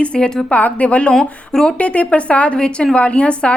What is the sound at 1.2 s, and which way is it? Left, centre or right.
Speech, left.